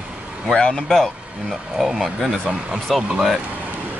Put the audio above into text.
We're out and about. You know, oh my goodness, I'm so black.